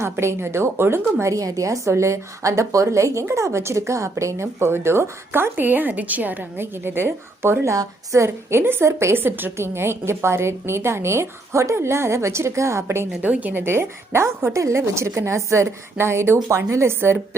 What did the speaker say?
அப்படின்னதோ ஒழுங்கு மரியாதையா சொல்லு, அந்த பொருளை எங்கடா வச்சிருக்க அப்படின்னு போதும் கார்த்தியே அதிர்ச்சி ஆறாங்க. என்னது பொருளா சார்? என்ன சார் பேசிட்டு இருக்கீங்க? இங்க பாரு, நீதானே ஹோட்டல்ல அதை வச்சிருக்க அப்படின்னதோ, என்னது நான் ஹோட்டல்ல வச்சிருக்கேனா சார்? நான் எதுவும் பண்ணல சார்.